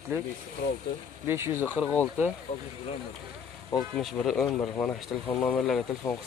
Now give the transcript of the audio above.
546 546 61 11. 61 11. Mana shu telefon nomerlarga telefon.